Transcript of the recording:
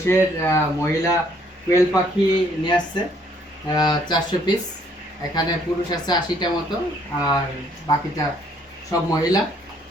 মহিলা কোয়েল পাখি নিয়ে আসছে 400 পিস। এখানে পুরুষ আছে 80টা মতো, আর বাকিটা সব মহিলা।